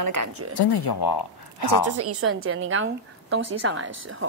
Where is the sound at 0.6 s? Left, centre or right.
Left.